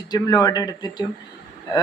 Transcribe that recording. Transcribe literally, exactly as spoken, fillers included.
Load എടുത്തിട്ടും.